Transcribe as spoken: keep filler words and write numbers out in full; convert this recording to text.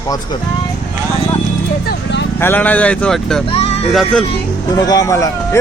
Pause कर. ह्याला नाही जायचं वाटतं. हे जा, चल, तू नको आम्हाला. हे.